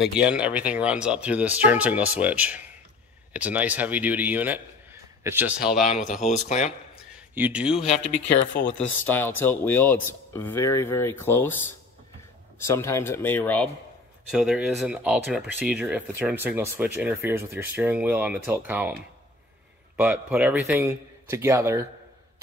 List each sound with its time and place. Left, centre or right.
0.2 s a man's voice: centre
5.9 s speech: left
7.2 s speech: centre
9.0 s speech: centre
20.0 s a man's voice: centre